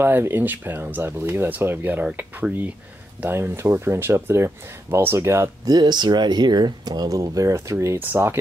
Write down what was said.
Inch-pounds, I believe. That's why I've got our Capri diamond torque wrench up there. I've also got this right here, a little Wera 3/8 socket.